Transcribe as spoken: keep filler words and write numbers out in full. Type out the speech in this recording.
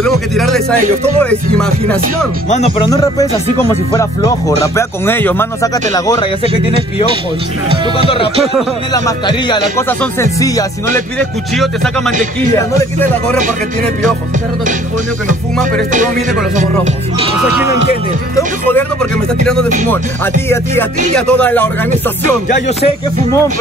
Tenemos que tirarles a ellos, todo es imaginación. Mano, pero no rapees así como si fuera flojo. Rapea con ellos, mano, sácate la gorra, ya sé que tienes piojos. Tú cuando rapeas no tienes la mascarilla, las cosas son sencillas. Si no le pides cuchillo, te saca mantequilla. Mira, no le quites la gorra porque tiene piojos. Hace rato te jodiendo que no fuma, pero este huevón viene con los ojos rojos. O sea, ¿quién no entiende? Tengo que joderlo porque me está tirando de fumón. A ti, a ti, a ti y a toda la organización. Ya yo sé que fumón,